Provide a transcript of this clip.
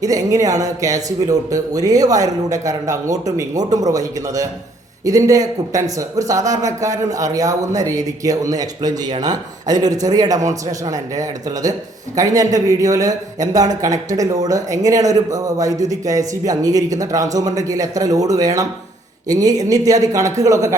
ഇത് എങ്ങനെയാണ് KSEBയിലോട്ട് ഒരേ വയറിലൂടെ കറണ്ട് അങ്ങോട്ടും ഇങ്ങോട്ടും പ്രവഹിക്കുന്നത്? ഇതിന്റെ കുട്ടൻസ് ഒരു സാധാരണക്കാരൻ അറിയാവുന്ന രീതിക്ക് ഒന്ന് എക്സ്പ്ലെയിൻ ചെയ്യാണ്. അതിന്റെ ഒരു ചെറിയ ഡെമോൺസ്ട്രേഷനാണ് എന്റെ അടുത്തുള്ളത്. കഴിഞ്ഞ എന്റെ വീഡിയോയിൽ എന്താണ് കണക്റ്റഡ് ലോഡ്, എങ്ങനെയാണ് ഒരു വൈദ്യുതി KSEB അംഗീകരിക്കുന്ന, ട്രാൻസ്ഫോമറിന്റെ കീഴിൽ എത്ര ലോഡ് വേണം എന്നിത്യാദി കണക്കുകളൊക്കെ.